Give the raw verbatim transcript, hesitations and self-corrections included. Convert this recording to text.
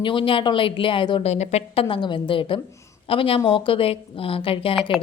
കുഞ്ഞു കുഞ്ഞായിട്ടുള്ള ഇഡ്ഡലി ആയതുകൊണ്ട് തന്നെ പെട്ടെന്ന് അങ്ങ് വെന്ത് കിട്ടും. അപ്പോൾ ഞാൻ മോക്ക് ദേ കഴിക്കാനൊക്കെ.